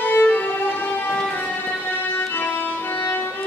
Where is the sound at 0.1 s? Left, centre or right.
Left.